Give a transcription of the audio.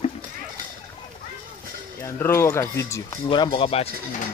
Ya, ndoroka video, ingoramba wakabata.